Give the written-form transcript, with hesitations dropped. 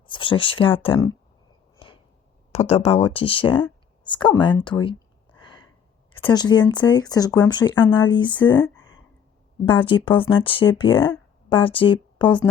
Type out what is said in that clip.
Z wszechświatem. Podobało Ci się? Skomentuj. Chcesz więcej? Chcesz głębszej analizy? Bardziej poznać siebie? Bardziej poznać